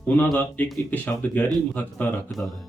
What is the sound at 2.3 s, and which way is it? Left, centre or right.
Speech, centre.